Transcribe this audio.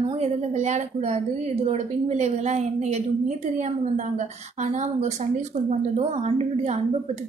எதில் விளையாடக்கூடாது, இதோட பின் விளைவுகள்லாம் என்ன, எதுவுமே தெரியாமல் வந்தாங்க. ஆனால் அவங்க சண்டே ஸ்கூல் வந்ததும் ஆண்டவருடைய அன்பை பற்றி.